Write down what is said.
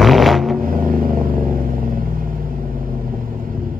(no speech)